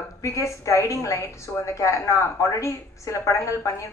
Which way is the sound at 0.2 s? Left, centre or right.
Left.